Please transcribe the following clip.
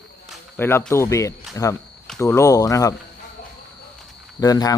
ไปรับตู้เบสนะครับ ตู้โล่นะครับ เดินทาง